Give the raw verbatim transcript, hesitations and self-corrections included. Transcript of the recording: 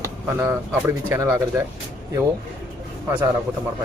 અને આપણી બી ચેનલ આગળ જાય એવો આશા રાખો તમારા પાસે.